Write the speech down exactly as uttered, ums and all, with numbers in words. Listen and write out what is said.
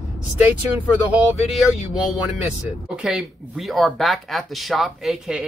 Stay tuned for the whole video. You won't want to miss it. Okay, we are back at the shop, A K A.